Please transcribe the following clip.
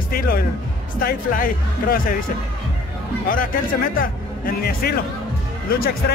Estilo, el style fly, creo que se dice. Ahora que él se meta en mi estilo, lucha extrema.